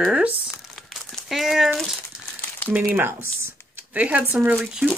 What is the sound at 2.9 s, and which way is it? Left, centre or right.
Speech, right.